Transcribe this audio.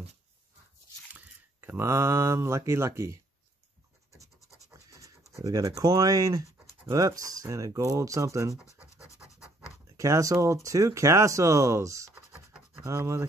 Come on, lucky, lucky. So we got a coin. Whoops, and a gold something. A castle, two castles. Mother.